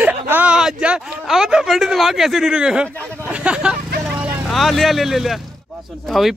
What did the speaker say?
हाँ अच्छा, अब तो पंडित वहाँ कैसे नहीं रुके। हाँ लिया ले ले लिया। तो अभी।